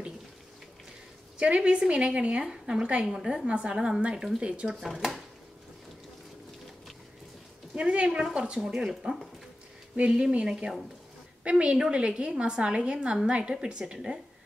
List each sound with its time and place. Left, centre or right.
1.4 s a woman's voice: right
3.1 s a woman's voice: centre
3.4 s a woman's voice: centre
4.6 s a woman's voice: centre
7.7 s a woman's voice: right